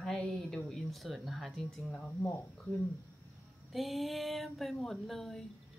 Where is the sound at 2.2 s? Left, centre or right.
Left.